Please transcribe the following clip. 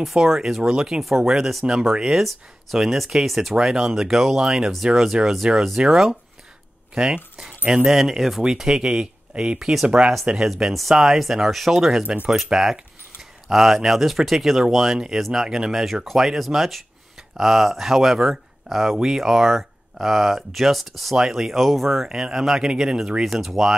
For is we're looking for where this number is. So in this case, it's right on the go line of 0000. Okay. And then if we take a piece of brass that has been sized and our shoulder has been pushed back, now this particular one is not going to measure quite as much. However, we are just slightly over, and I'm not going to get into the reasons why.